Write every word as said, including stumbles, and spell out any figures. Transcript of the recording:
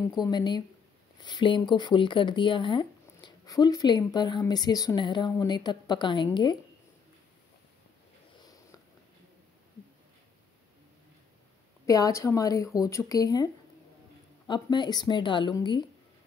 को मैंने फ्लेम को फुल कर दिया है। फुल फ्लेम पर हम इसे सुनहरा होने तक पकाएंगे। प्याज हमारे हो चुके हैं। अब मैं इसमें डालूंगी।